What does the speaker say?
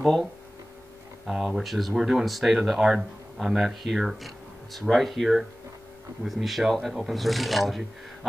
Which is, we're doing state of the art on that here. It's right here with Michelle at Open Source Ecology.